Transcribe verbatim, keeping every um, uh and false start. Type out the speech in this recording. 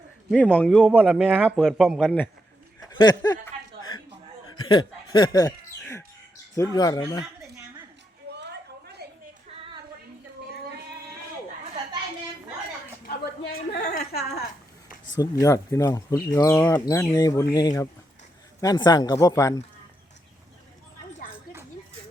มีหม่องอยู่บ่ล่ะแม่ฮะเปิดพร้อมกันเนี่ย สุดยอดแล้วนะ เอารถใหญ่มากค่ะ สุดยอดพี่น้องสุดยอดงานไงบุญไงครับ งานสร้างกับพ่อปัน เอาอย่างคือได้ยินเสียง